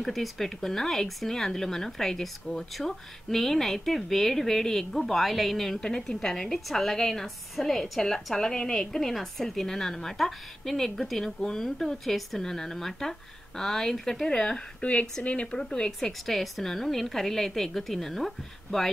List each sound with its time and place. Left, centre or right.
0.0 s a woman's voice: centre